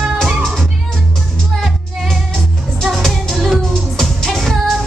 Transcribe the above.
If you feel it with gladness, there's nothing to lose and nothing.